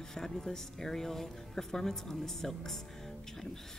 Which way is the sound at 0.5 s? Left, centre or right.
Centre.